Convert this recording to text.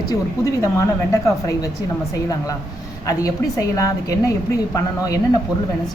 வச்சு ஒரு புதுவிதமான வெண்டைக்காய் ஃப்ரை வச்சு நம்ம செய்யலாங்களா? அது எப்படி செய்யலாம், அதுக்கு என்ன எப்படி பண்ணணும், என்னென்ன பொருள் வேணும்னு.